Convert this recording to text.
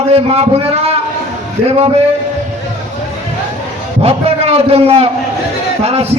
মা বোনেরা যেভাবে হত্যা করার জন্য তারা।